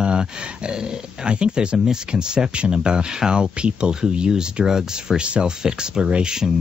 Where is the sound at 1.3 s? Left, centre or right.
Right.